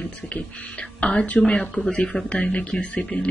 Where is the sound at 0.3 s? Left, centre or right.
Left.